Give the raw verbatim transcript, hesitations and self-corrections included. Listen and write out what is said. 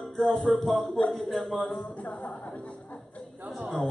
Girlfriend pocketbook getting that money. Come on.